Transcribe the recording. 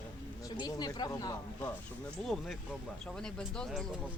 було в Щоб їх не них прогнали. проблем. Да, щоб не було в них проблем. Що вони без дозволу.